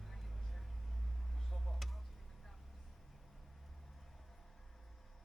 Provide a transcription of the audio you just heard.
Mustafa.